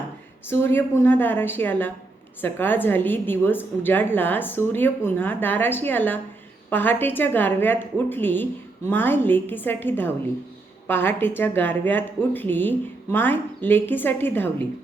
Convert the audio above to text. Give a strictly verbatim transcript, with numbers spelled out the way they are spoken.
सूर्य पुन्हा दाराशी आला. सकाळ झाली, दिवस उजाडला, सूर्य पुन्हा दाराशी आला. पहाटेच्या गारव्यात उठली माय लेकीसाठी धावली. पहाटेच्या गारव्यात उठली माय लेकीसाठी धावली.